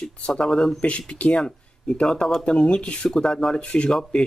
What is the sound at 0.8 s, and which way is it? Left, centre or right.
Speech, left.